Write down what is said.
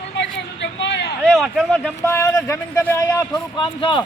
અરે હોટલમાં જમવા આવ્યો તો જમીન તમે અહીંયા થોડું કામ છે.